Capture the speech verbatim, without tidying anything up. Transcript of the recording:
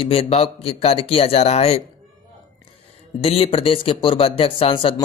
भेदभाव के कार्य किया जा रहा है। दिल्ली प्रदेश के पूर्व अध्यक्ष सांसद।